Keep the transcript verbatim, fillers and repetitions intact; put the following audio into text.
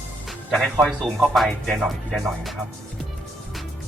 จะค่อยๆซูมเข้าไปทีละหน่อยทีละหน่อยนะครับ